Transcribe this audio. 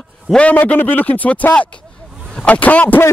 Where am I going to be looking to attack? I can't play.